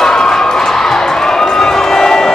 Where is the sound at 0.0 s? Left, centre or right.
Left.